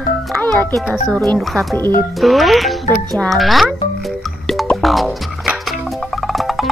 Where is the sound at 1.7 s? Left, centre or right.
Left.